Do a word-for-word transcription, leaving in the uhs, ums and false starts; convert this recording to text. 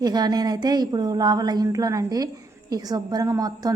ఇక నేనైతే ఇప్పుడు లోపల ఇంట్లోనండి ఇక శుభ్రంగా మొత్తం.